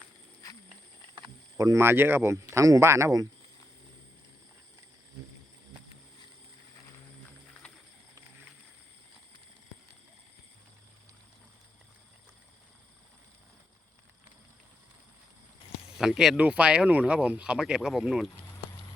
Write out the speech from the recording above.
คนมาเยอะครับผม ทั้งหมู่บ้านนะผม สังเกตดูไฟเขาหนูนครับผมเขามาเก็บครับผมนู่น